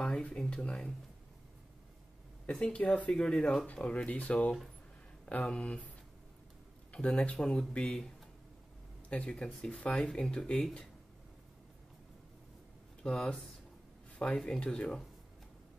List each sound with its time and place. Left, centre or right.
0.0 s speech: centre
2.4 s speech: centre
3.1 s speech: centre
3.6 s speech: centre
6.9 s speech: centre
9.1 s speech: centre
13.0 s speech: centre